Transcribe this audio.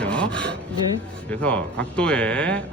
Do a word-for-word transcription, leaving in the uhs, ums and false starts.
네. 그래서 각도에.